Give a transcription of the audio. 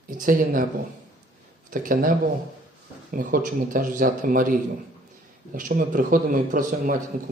І це є небо. В таке небо ми хочемо теж взяти Марію. Якщо ми приходимо і просимо Матінку